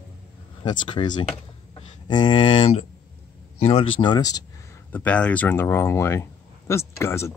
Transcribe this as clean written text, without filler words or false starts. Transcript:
That's crazy. And you know what I just noticed? The batteries are in the wrong way. This guy's a